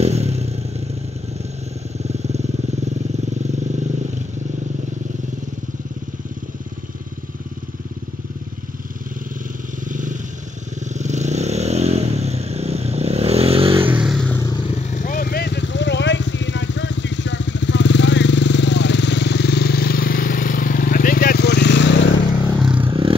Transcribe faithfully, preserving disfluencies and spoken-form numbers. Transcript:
Problem is, it's a little icy and I turned too sharp and the front tire just slides. I think that's what it is.